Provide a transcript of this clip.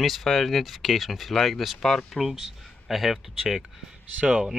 Misfire identification. If you like the spark plugs, I have to check. So.